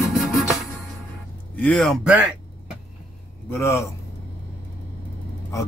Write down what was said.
Yeah, I'm back. But I